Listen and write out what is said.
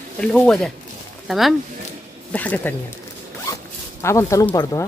اللي هو ده. تمام، ده حاجة تانية، معاه بنطلون برضه. ها.